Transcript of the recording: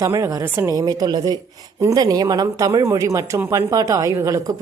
தமிழக அரசு நியமித்துள்ளது. இந்த நியமனம் தமிழ் மொழி மற்றும் பண்பாட்டு ஆய்வுகளுக்கு.